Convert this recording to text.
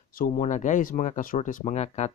So muna guys, mga kaswertes, mga.